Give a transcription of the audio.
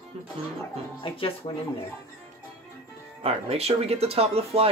I just went in there. Alright, make sure we get the top of the fly.